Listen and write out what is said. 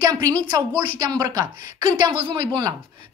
Te-am primit sau gol și te-am îmbrăcat? Când te-am văzut noi bolnav?